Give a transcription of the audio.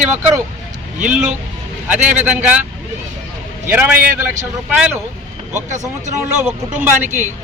ఒక్కరు ఇల్లు, అదేవిధంగా 25 లక్షల రూపాయలు ఒక్క సంవత్సరంలో ఒక కుటుంబానికి.